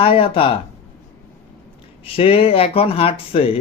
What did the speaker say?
आया था। সে এখন হাঁটছে।